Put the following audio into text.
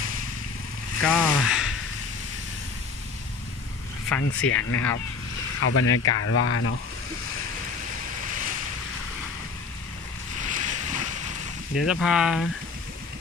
ก็ ฟังเสียงนะครับ เอาบรรยากาศว่าเนาะ เดี๋ยวจะพา